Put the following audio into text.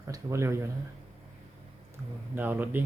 ก็ถือว่าเร็วอยู่นะ Downloading.